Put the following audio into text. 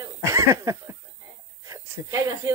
Sí.